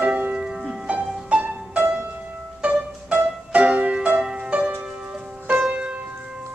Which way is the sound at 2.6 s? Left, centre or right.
Right.